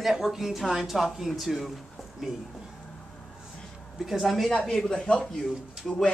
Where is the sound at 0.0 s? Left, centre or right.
Centre.